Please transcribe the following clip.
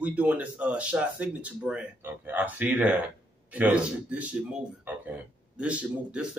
We doing this Shy Signature brand. Okay, I see that. Killing this shit moving. Okay. This shit move. This.